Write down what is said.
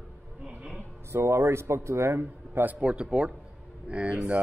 So I already spoke to them, Passport to Port, and